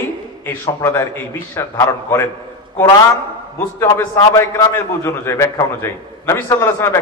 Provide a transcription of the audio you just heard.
এই সম্প্রদায়ের এই বিশ্বাস ধারণ করেন। কোরআন বুঝতে হবে সাহাবা ইকরামের বুঝ অনুযায়ী, ব্যাখ্যা অনুযায়ী, নবী সাল্লাল্লাহু আলাইহি ওয়াসাল্লামের।